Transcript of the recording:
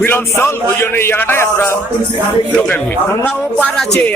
মিলনস্থল, ওই জন্য এই জায়গাটায় এতটা লোকের ভিড়। গঙ্গা ওপার আছে।